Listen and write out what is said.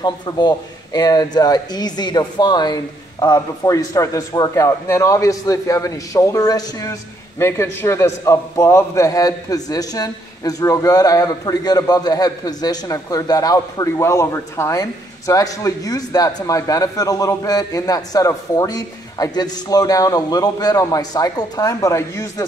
Comfortable and easy to find before you start this workout. And then obviously if you have any shoulder issues, making sure this above the head position is real good. I have a pretty good above the head position. I've cleared that out pretty well over time. So I actually used that to my benefit a little bit in that set of 40. I did slow down a little bit on my cycle time, but I used this